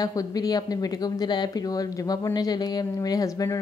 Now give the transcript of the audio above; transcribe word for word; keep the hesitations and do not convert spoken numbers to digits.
खुद भी लिया, अपने बेटे को भी दिलाया, फिर वो जुम्मा पढ़ने चले गए। मेरे हस्बैंड।